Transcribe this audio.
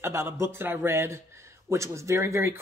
About a book that I read, which was very, very